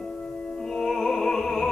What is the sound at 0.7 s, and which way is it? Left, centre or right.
Music, centre.